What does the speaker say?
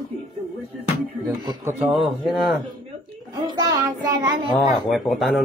Kutkot sa oh, yan na. Ansay, ansay, Oh, ako ay pong tanon.